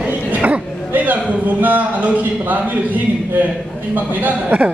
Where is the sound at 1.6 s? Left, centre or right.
Right.